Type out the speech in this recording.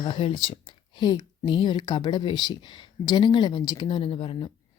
അവഹേളിച്ചു. Hey, നീ ഒരു കപടവേഷി, ജനങ്ങളെ വഞ്ചിക്കുന്നവനെന്ന് പറഞ്ഞു.